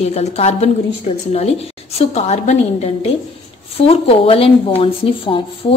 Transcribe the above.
చేయగలదు. కార్బన్ గురించి తెలిసి ఉండాలి. సో కార్బన్ ఏంటంటే 4 కోవాలెంట్ బాండ్స్ ని ఫామ్, 4.